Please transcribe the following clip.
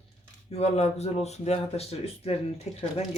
Yuvarlağı güzel olsun diye arkadaşlar üstlerini tekrardan.